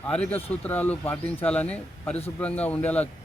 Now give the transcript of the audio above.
ఆరోగ్య సూత్రాలు పాటించాలని, పరిశుభ్రంగా ఉండేలా.